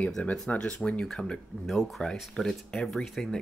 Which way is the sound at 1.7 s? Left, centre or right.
Centre.